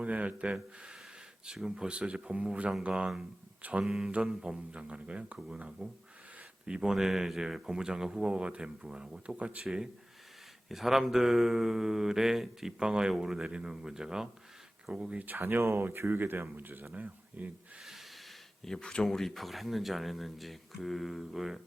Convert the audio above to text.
할 때 지금 벌써 이제 법무부 장관 전전 법무부 장관인가요? 그분하고 이번에 이제 법무장관 후보가 된 분하고 똑같이 이 사람들의 입방아에 오르내리는 문제가 결국 이 자녀 교육에 대한 문제잖아요. 이게 부정으로 입학을 했는지 안 했는지 그걸.